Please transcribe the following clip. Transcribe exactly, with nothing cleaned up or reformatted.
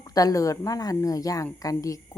เตลิดมาร้านเนื้อย่างกันดีก